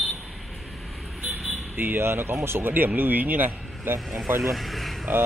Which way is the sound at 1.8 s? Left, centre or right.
Right.